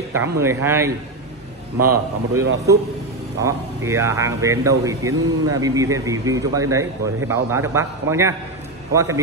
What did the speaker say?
812M và một đôi loa súp. Đó thì hàng về đến đâu thì Tiến BB sẽ review cho bác đến đấy, rồi sẽ báo giá cho bác các bác nhá. Các bác xem.